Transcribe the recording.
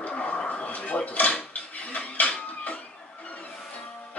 What the?